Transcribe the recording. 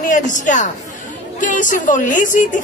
Νησιά και συμβολίζει τη